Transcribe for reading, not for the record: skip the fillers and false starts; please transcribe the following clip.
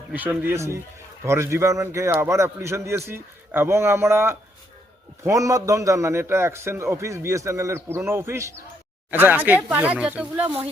Application দিয়েছি, forest ডিপার্টমেন্টকে আবার অ্যাপ্লিকেশন দিয়েছি এবং আমরা ফোন মাধ্যম জানান, এটা এক্সচেঞ্জ অফিস, বিএসএনএল এর পুরনো অফিস। আচ্ছা, আজকে কি আমাদের পাড়ার ঘটনা হয়েছে? যতগুলো মহিলা।